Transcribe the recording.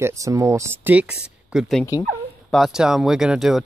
Get some more sticks. Good thinking. But we're going to do a